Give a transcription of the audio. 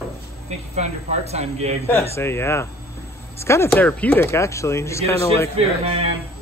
I think you found your part-time gig. I say, yeah. It's kind of therapeutic, actually. Just kind of like, beer, man.